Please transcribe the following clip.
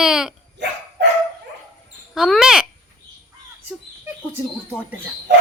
അമ്മേ. കൊച്ചിന് കൊടുത്തോട്ടല്ല.